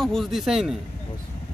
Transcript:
হুঁশ দিছেই নি।